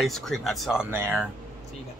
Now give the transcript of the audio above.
Ice cream that's on there. So you got